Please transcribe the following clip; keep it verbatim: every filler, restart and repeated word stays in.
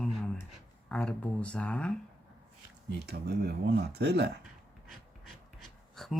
Mamy arbuza. I to by było na tyle.